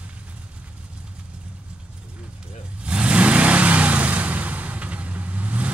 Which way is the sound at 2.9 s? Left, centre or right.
Right.